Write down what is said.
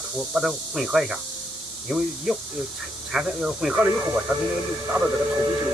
土把它混合一下，因为一产生混合了以后吧，它能达到这个透水性。